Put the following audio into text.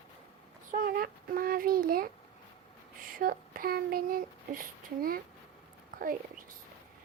Sonra maviyle şu pembenin üstüne koyuyoruz.